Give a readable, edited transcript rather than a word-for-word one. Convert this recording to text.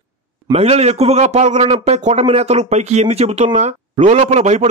మహిళలు ఎక్కువగా పాల్గొనడంపై కూటమి నేతలు పైకి ఎన్ని చెబుతున్నా లోపల భయపడుతున్నారు.